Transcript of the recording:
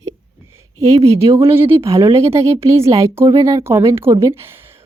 এই ভিডিওগুলো যদি ভালো লেগে থাকে প্লিজ লাইক করবেন আর কমেন্ট করবেন।